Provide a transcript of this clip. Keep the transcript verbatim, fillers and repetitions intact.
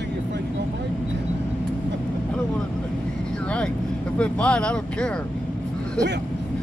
You afraid you're gonna break? I don't want to. You're right. If it mine, I don't care. Well.